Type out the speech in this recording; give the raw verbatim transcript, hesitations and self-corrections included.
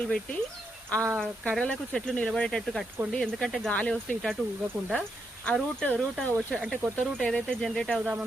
పెట్టి ఆ కర్రలకు చెట్లు నిలబడేటట్టు కట్టుకోండి. ఎందుకంటే గాలి వస్తే ఇటు ఊగకుండా ఆ రూట్ రూట్ వచ్చే అంటే కొత్త రూట్ ఏదైతే జనరేట్ అవుదాం.